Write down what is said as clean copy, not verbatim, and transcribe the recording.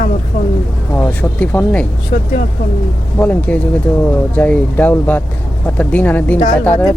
আমার ফোন নেই। ও, সত্যি ফোন নেই? সত্যি আমার ফোন নেই। বলেন কি, এই যুগে তো যাই ডাউল ভাত অর্থাৎ দিন আনে দিন খায় তাদের।